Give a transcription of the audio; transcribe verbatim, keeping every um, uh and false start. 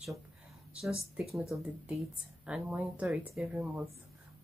Just take note of the date and monitor it every month.